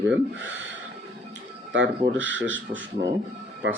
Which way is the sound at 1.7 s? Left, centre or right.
Right.